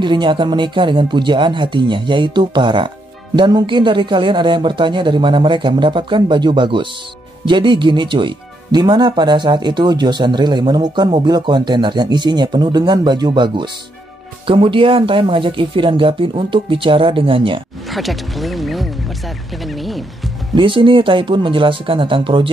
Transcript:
Dirinya akan menikah dengan pujaan hatinya, yaitu Para. Dan mungkin dari kalian ada yang bertanya dari mana mereka mendapatkan baju bagus. Jadi gini cuy, di mana pada saat itu Josan Riley menemukan mobil kontainer yang isinya penuh dengan baju bagus. Kemudian Tai mengajak Ivy dan Gavin untuk bicara dengannya. Project Blue Moon, what does that even mean? Di sini Tai pun menjelaskan tentang proyek.